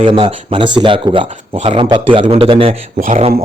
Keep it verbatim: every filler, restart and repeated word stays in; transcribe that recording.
എന്ന് മനസ്സിലാക്കുക. മുഹറം പത്ത്, അതുകൊണ്ട് തന്നെ മുഹറം.